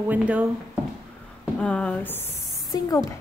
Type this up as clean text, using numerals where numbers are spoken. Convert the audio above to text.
Window, single.